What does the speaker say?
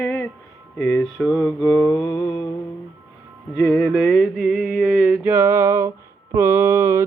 এসো গো, জেলে দিয়ে যাও।